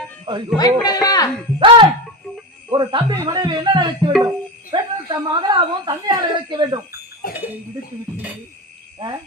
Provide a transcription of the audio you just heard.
ஐயோ. பயப்படாதடா. ஏய், ஒரு தம்பி மனைவி என்ன நினைக்க வேண்டும்? பெற்ற தம் மகளாகவும் தங்கையாக நினைக்க வேண்டும். இதை விடுத்து விட்டு, ஆ?